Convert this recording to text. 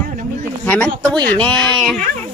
ให้มันตุ้ยแน่